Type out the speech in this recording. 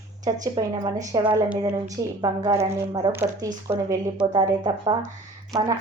చచ్చిపోయిన మన శవాల మీద నుంచి బంగారాన్ని మరొకరు తీసుకొని వెళ్ళిపోతారే తప్ప మన.